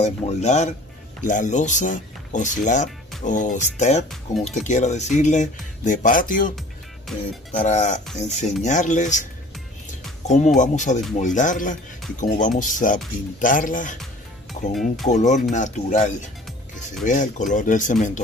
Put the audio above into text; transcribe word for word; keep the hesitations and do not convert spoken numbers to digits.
Desmoldar la losa o slab o step, como usted quiera decirle, de patio, eh, para enseñarles cómo vamos a desmoldarla y cómo vamos a pintarla con un color natural, que se vea el color del cemento.